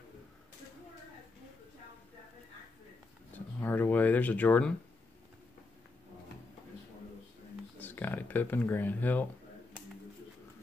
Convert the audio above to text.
Tim Hardaway. There's a Jordan. Scottie Pippen, Grant Hill.